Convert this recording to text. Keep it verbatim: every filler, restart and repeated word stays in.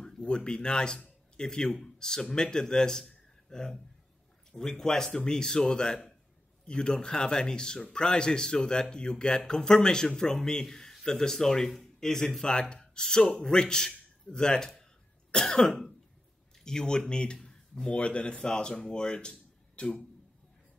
It would be nice if you submitted this uh, request to me so that you don't have any surprises, so that you get confirmation from me that the story is in fact so rich that you would need more than a thousand words to.